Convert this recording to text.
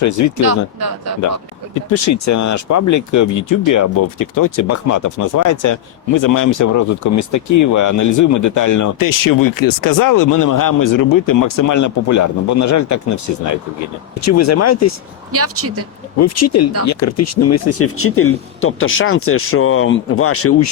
Звідки ви знаєте? Да, паблік. Підпишіться на наш паблік в Ютубі або в Тіктоці. Бахматов називається. Ми займаємося розвитком міста Києва, аналізуємо детально те, що ви сказали. Ми намагаємось зробити максимально популярно, бо, на жаль, так не всі знають, Євгенія. Чим ви займаєтесь? Я вчитель. Ви вчитель? Да. Я критично мислячий вчитель. Тобто шанси, що ваші учні